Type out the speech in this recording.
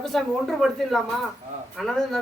சாமி ஒன்றுபடுத்திடலாமா? அண்ணனும்.